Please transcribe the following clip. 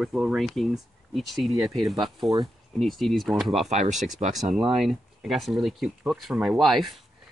With little rankings. Each CD I paid $1 for, and each CD is going for about $5 or $6 online. I got some really cute books from my wife.